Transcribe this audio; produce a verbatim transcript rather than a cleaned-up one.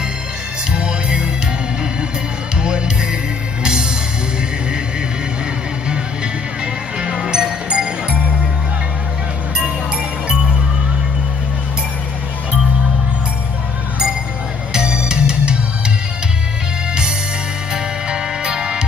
怎样不断地轮回？